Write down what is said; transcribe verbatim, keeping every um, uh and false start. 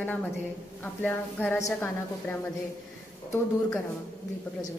जीवनामध्ये, आपल्या घराच्या कानाकोपऱ्यामध्ये तो दूर करावा दीपप्रज्वलन.